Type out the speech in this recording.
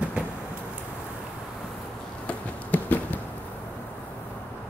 (no speech)